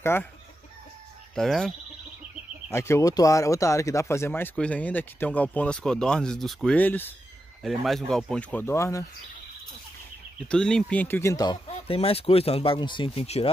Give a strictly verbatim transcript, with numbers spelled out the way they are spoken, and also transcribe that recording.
Cá. Tá vendo? Aqui é outro área, outra área que dá pra fazer mais coisa ainda. Aqui tem um galpão das codornas e dos coelhos. Ali é mais um galpão de codorna. E tudo limpinho aqui o quintal. Tem mais coisa, tem umas baguncinhas que tem que tirar.